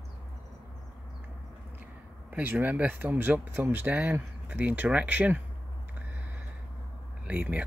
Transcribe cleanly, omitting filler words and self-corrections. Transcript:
Please remember, thumbs up, thumbs down for the interaction. Leave me a